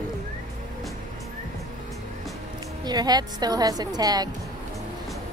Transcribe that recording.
Your hat still has a tag.